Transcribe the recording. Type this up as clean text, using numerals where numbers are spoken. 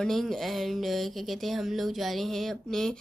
Morning and क्या कहते हैं, हम लोग जा रहे हैं अपने।